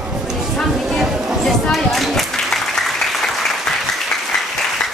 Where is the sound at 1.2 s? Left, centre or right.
Centre.